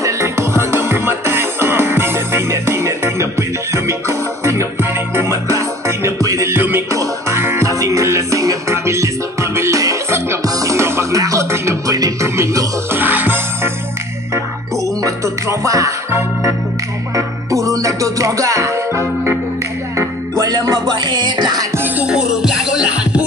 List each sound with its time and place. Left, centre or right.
0.0 s music: right
6.5 s music: right
6.9 s music: right
7.3 s music: right
7.6 s music: right
10.4 s music: right
12.9 s music: right
15.0 s music: right
16.1 s music: right
17.1 s music: right
20.0 s music: right
21.7 s music: right
22.0 s music: centre